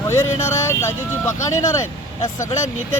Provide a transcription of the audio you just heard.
भोयर येणार आहेत, राजेशजी बकाणे येणार आहेत. या सगळ्या नेत्या.